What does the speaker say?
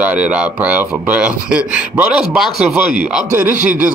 That I pound for pound. Bro, that's boxing for you. I'm telling you, this shit just